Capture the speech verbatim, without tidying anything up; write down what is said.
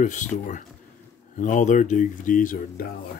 Thrift store, and all their D V Ds are a dollar.